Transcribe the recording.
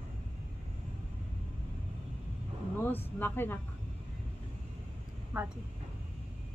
Knows, नाकै नाक माथि।